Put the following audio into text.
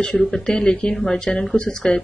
शुरू करते हैं, लेकिन हमारे चैनल को सब्सक्राइब।